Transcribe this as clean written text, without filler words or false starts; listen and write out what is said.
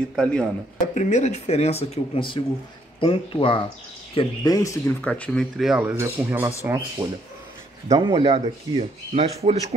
Italiana. A primeira diferença que eu consigo pontuar, que é bem significativa entre elas, é com relação à folha. Dá uma olhada aqui nas folhas.